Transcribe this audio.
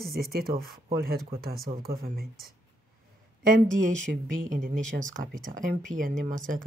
Is the state of all headquarters of government. MDA should be in the nation's capital. MP and NIMASA.